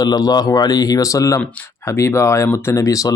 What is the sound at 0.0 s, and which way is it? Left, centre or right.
Speech, left.